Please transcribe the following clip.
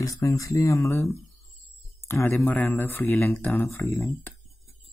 സ്പ്രിങ്സിൽ നമ്മൾ ആദ്യം പറയാനുള്ളത് ഫ്രീ ലെങ്ത് ആണ്. Free length.